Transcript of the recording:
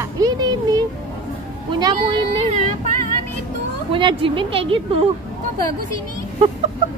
Ini nih. Punyamu ini. Apaan itu? Punya Jimin kayak gitu. Kok bagus ini?